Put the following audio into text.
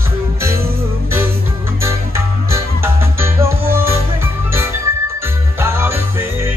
Don't worry about a thing.